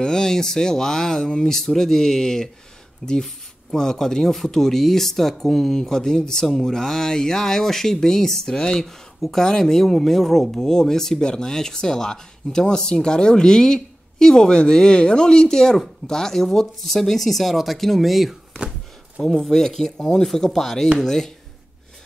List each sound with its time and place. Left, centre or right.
0.0 s speech: centre
6.4 s speech: centre
19.3 s speech: centre